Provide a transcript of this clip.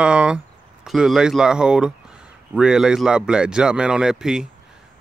Clear lace lock holder, red lace lock, black Jumpman on that P.